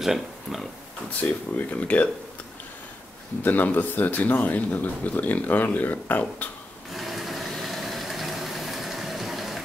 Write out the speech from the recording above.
In. Now let's see if we can get the number 39 that we put in earlier out.